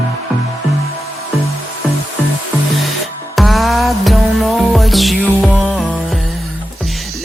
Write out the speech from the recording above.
I don't know what you want.